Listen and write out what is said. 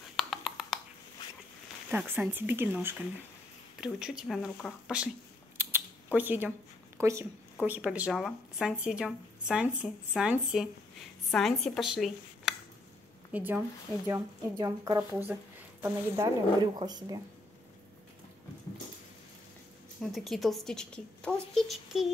Так, Санти, беги ножками. Приучу тебя на руках. Пошли. Кохи, идем. Кохи, Кохи побежала. Санти, идем. Санти, Санти, Санти, пошли. Идем, идем, идем. Карапузы. Понаедали брюхо себе. Вот такие толстячки. Толстячки.